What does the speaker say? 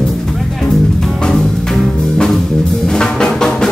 (no speech)